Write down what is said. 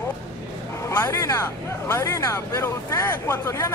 Madrina, madrina, pero usted es ecuatoriana.